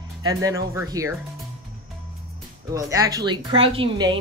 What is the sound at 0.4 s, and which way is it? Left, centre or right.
Speech, centre.